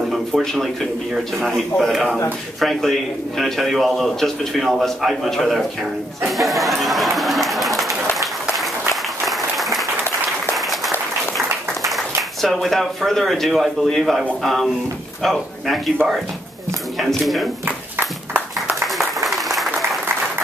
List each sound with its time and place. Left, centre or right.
0.1 s a man's voice: centre
9.2 s applause: centre
11.9 s a man's voice: centre
16.0 s speech: right
17.0 s a man's voice: centre
17.6 s a sound: right
18.9 s applause: centre